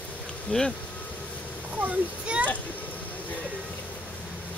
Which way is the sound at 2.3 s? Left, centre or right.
Centre.